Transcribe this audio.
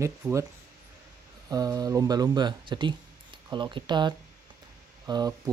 Buat lomba-lomba. Jadi kalau kita